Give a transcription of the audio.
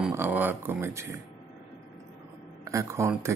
আবার কমেছে। এখন থেকে।